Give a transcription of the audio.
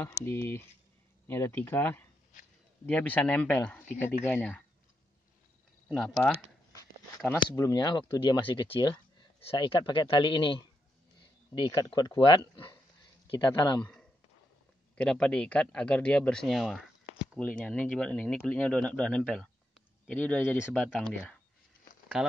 Ini ada tiga, dia bisa nempel tiga-tiganya. Kenapa? Karena sebelumnya waktu dia masih kecil, saya ikat pakai tali ini. Diikat kuat-kuat, kita tanam. Kenapa diikat? Agar dia bersenyawa kulitnya. Ini juga ini kulitnya udah nempel. Jadi udah jadi sebatang dia. Kalau